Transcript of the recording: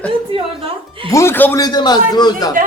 Yatıyor orada. Bunu kabul edemezdim Özlem.